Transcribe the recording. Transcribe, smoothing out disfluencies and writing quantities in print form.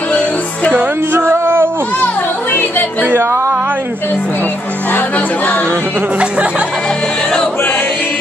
Lose control. Don't leave it behind. 'Cause we have a night to get away.